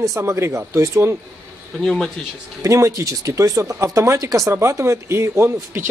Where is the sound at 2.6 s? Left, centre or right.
Right.